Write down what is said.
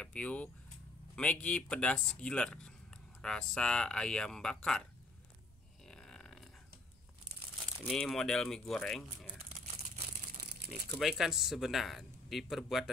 Review Maggi pedas giler rasa ayam bakar. Ya. Ini model mie goreng ya. Ini kebaikan sebenar diperbuat.